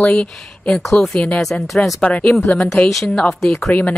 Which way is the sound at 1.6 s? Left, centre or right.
Centre.